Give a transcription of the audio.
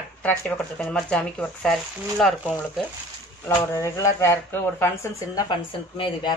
அட்ராக்டிவாக கொடுத்துருக்கோம். இந்த மாதிரி ஜமிக்கி ஒர்க் சாரி ஃபுல்லாக இருக்கும் உங்களுக்கு. நல்லா ஒரு ரெகுலர் வேருக்கு, ஒரு ஃபங்க்ஷன், சின்ன ஃபங்க்ஷனுக்குமே இது வேர்.